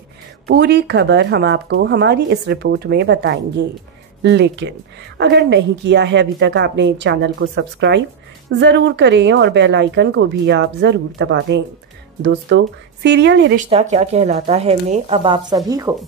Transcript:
पूरी खबर हम आपको हमारी इस रिपोर्ट में बताएंगे। लेकिन अगर नहीं किया है अभी तक आपने चैनल को सब्सक्राइब ज़रूर करें और बेल आइकन को भी आप ज़रूर दबा दें। दोस्तों, सीरियल ये रिश्ता क्या कहलाता है में अब आप सभी को।